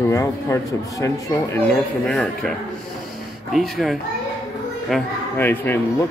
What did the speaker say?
Throughout parts of Central and North America. These guys may look